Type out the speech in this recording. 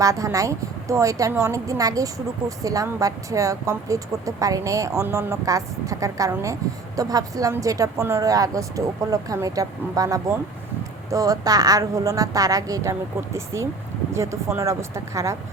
বাধা নাই। তো এটা আমি অনেক দিন আগে শুরু করছিলাম, বাট কমপ্লিট করতে পারি নাই অন্য অন্য কাজ থাকার কারণে। তো ভাবছিলাম যে এটা 15ই আগস্ট উপলক্ষে আমি এটা বানাবো, তো তা আর হলো না, তার আগে এটা আমি করতেছি যেহেতু ফোনের অবস্থা খারাপ।